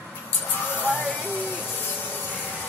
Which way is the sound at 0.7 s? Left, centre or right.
Left.